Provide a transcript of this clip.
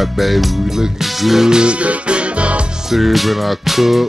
Baby, we looking good. Syrup in our cup.